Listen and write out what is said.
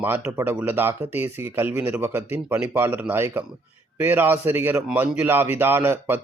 மாற்றப்பட உள்ளதாக தேசிய கல்வி நிர்வாகத்தின் பணிப்பாளர் நாயகம் பேராசிரியர் மஞ்சுளா விதான.